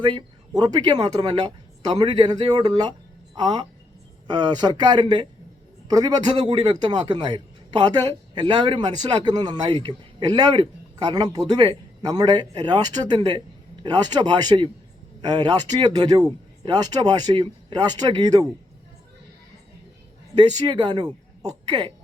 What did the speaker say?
ഉറപ്പിക്കുക മാത്രമല്ല, തമിഴ് ജനതയോടുള്ള ആ സർക്കാരിന്റെ പ്രതിബദ്ധത കൂടി വ്യക്തമാക്കുന്നതായിരുന്നു. അപ്പോൾ അത് എല്ലാവരും മനസ്സിലാക്കുന്നത് നന്നായിരിക്കും, എല്ലാവരും. കാരണം പൊതുവെ നമ്മുടെ രാഷ്ട്രത്തിന്റെ രാഷ്ട്രഭാഷയും രാഷ്ട്രീയ ധ്വജവും രാഷ്ട്രഭാഷയും രാഷ്ട്രഗീതവും ദേശീയ ഗാനവും ഒക്കെ.